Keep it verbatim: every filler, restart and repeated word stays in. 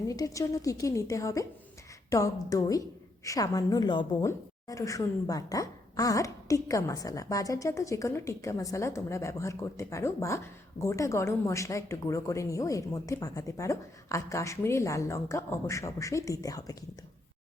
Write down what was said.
ম্যারিনেটের জন্য কী কী নিতে হবে? টক দই, সামান্য লবণ, রসুন বাটা আর টিক্কা মশলা। বাজারজাত যে কোনো টিক্কা মশলা তোমরা ব্যবহার করতে পারো, বা গোটা গরম মশলা একটু গুঁড়ো করে নিয়েও এর মধ্যে মাখাতে পারো। আর কাশ্মীরি লাল লঙ্কা অবশ্য অবশ্যই দিতে হবে কিন্তু।